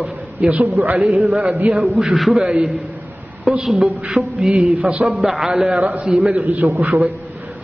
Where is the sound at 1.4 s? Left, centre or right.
Right.